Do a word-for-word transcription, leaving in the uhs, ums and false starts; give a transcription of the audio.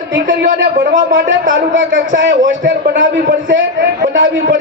દીકરીઓને ભણવા માટે તાલુકા કક્ષાએ હોસ્ટેલ બનાવવી પડશે, બનાવવી પડશે.